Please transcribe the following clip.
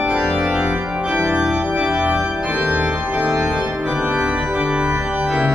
(no speech)